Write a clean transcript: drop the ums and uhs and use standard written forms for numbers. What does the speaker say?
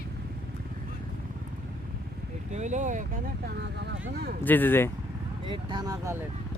এটা হইলো এখানে টানা জাল আছে না? জি জি জি। এই টানা জালের।